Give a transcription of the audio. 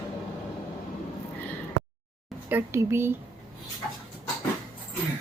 একটা টিভি।